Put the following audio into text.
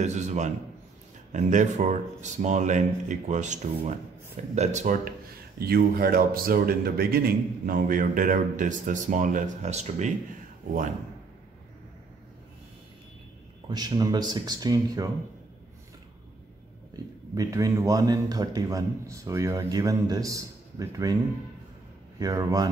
This is 1, and therefore small n equals to 1. Right? That's what you had observed in the beginning. Now we have derived this, the small s has to be 1. Question number 16 here. Between 1 and 31, so you are given this between here 1.